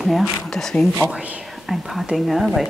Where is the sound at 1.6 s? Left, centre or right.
Centre.